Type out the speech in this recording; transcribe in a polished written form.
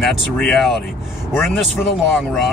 That's the reality. We're in this for the long run.